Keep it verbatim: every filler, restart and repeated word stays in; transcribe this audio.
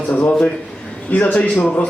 Złotych i zaczęliśmy po prostu.